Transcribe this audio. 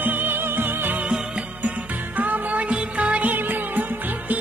আমনি কৰে মোক।